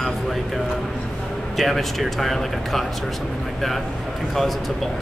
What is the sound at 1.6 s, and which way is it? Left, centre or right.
Speech, centre.